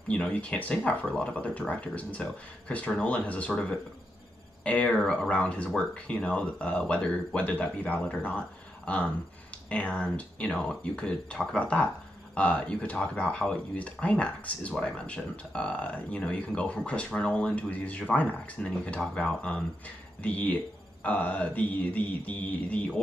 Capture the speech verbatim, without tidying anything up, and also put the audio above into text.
You know, you can't say that for a lot of other directors. And so Christopher Nolan has a sort of air around his work, you know, uh, whether whether that be valid or not. Um, and, you know, you could talk about that. Uh, you could talk about how it used IMAX, is what I mentioned. Uh, you know, you can go from Christopher Nolan to his usage of IMAX, and then you could talk about um, the, uh, the, the, the, the